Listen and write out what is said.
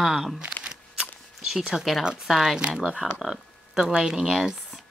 She took it outside, and I love how the lighting is.